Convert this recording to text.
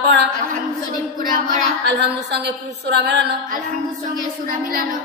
পড়া। আলহামদু শরীফ পুরা পড়া। আলহামদুর সঙ্গে সূরা মেলানো। আলহামদুর সঙ্গে সূরা মিলানো।